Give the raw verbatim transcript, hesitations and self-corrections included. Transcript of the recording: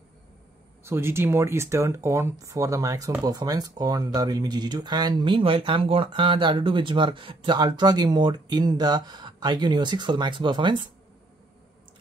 So G T mode is turned on for the maximum performance on the Realme G T two, and meanwhile I'm gonna add the AnTuTu benchmark to the Ultra Game mode in the iQOO Neo six for the maximum performance.